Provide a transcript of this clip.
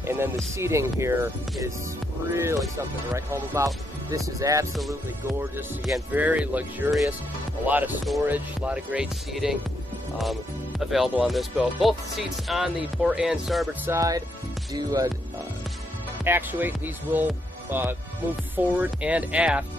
And then the seating here is really something to write home about. This is absolutely gorgeous. Again, very luxurious, a lot of storage, a lot of great seating available on this boat. Both seats on the port and starboard side do actuate. These will move forward and aft.